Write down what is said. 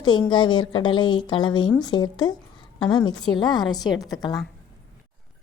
தேங்காய் வேர்க்கடலை கலவையும் சேர்த்து நம்ம மிக்சியில் அரைச்சி எடுத்துக்கலாம்.